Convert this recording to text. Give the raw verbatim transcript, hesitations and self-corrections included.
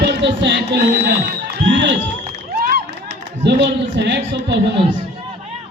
जबरदस्त uncle holder Dheeraj, जबरदस्त, hats off performance.